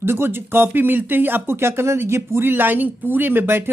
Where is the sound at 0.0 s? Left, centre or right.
Right.